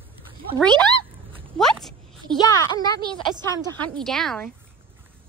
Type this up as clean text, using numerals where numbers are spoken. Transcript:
Rena? What? Yeah, and that means it's time to hunt you down.